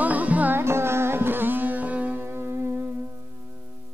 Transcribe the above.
Kara gözüm.